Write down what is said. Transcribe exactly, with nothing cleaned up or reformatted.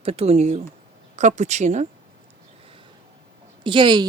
Петунію капучино. Я її